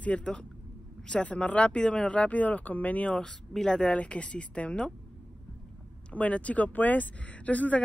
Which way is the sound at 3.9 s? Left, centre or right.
Left.